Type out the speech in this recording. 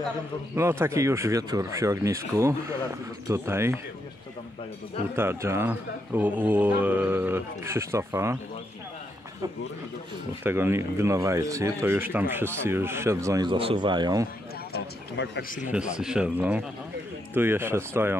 No taki już wieczór przy ognisku. Tutaj u Tadzia, u Krzysztofa, u tego winowajcy, to już tam wszyscy już siedzą i zasuwają. Wszyscy siedzą. Tu jeszcze stoją.